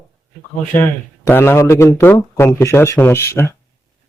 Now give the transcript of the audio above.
তা না হলে কিন্তু কম্প্রেসার সমস্যা।